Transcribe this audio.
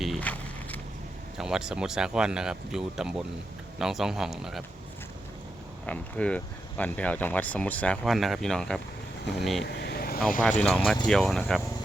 ที่ จังหวัดสมุทรสาครนะครับ อยู่ตำบลหนองสองห้องนะครับ อำเภอบ้านแพ้วจังหวัดสมุทรสาครนะครับ พี่น้องครับมื้อนี้เอาพาพี่น้องมาเที่ยวนะครับ